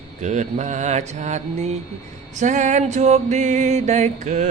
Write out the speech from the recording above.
เกิดมาชาตินี้ แสนโชคดีได้เกิ